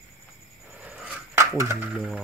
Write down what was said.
Allah.